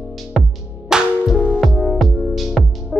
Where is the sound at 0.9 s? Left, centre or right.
Centre.